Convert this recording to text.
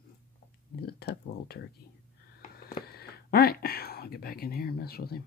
He's a tough little turkey. All right, I'll get back in here and mess with him.